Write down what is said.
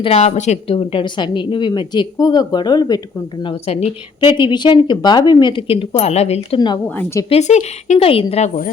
ఇంద్ర చెప్తూ ఉంటాడు, సన్నీ నువ్వు ఈ మధ్య ఎక్కువగా గొడవలు పెట్టుకుంటున్నావు సన్నీ, ప్రతి విషయానికి బాబీ మీదకి ఎందుకు అలా వెళ్తున్నావు అని చెప్పేసి ఇంకా ఇంద్ర కూడా.